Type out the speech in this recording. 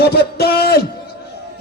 শপথ নেন।